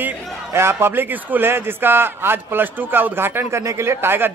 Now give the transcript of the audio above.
Public school है जिसका आज +2 का उद्घाटन करने के लिए टाइगर।